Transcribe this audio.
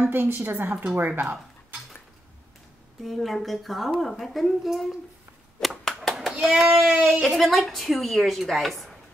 One thing she doesn't have to worry about. Tiền làm cực khổ rồi phải tính chứ. Yay! It's been like 2 years, you guys.